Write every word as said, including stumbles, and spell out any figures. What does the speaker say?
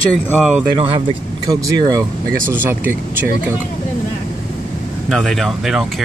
Cherry, oh, they don't have the Coke Zero. I guess I'll just have to get Cherry Coke. Well, they might have it in the back. No, they don't. They don't care.